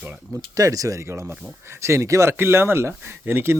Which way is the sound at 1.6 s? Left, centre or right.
Right.